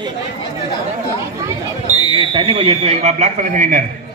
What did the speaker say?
தண்ணி கொஞ்சம் எடுத்து வைங்கப்பா. பிளாக் பண்ண.